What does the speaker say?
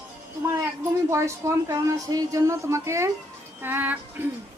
তোমার একদমই বয়স কম, কেননা সেই জন্য তোমাকে।